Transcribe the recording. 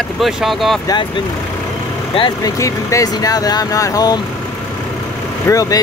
The bush hog off. Dad's been keeping busy now that I'm not home. Real busy.